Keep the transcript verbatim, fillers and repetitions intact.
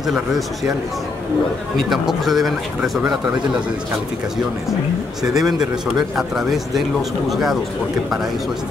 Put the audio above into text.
De las redes sociales, ni tampoco se deben resolver a través de las descalificaciones. Se deben de resolver a través de los juzgados, porque para eso están.